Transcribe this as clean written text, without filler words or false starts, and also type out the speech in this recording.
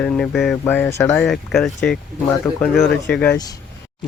ને બે બાયા સડાયા કરે છે, માથું ખંજોરે છે ગાઈસ.